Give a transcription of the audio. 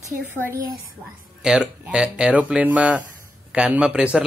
3 4 years. એરોપ્લેનમાં કાનમાં pressure.